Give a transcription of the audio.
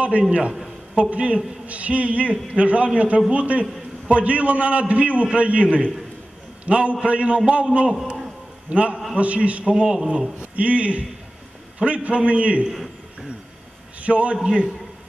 Попри всі її державні атрибути, поділена на дві України: на україномовну, на російськомовну. І прикро мені сьогодні.